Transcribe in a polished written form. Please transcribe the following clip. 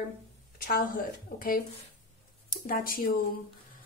Childhood, okay? That you